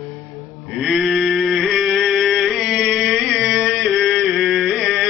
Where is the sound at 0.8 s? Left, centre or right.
Centre.